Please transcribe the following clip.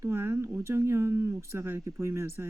또한 오정현 목사가 이렇게 보이면서.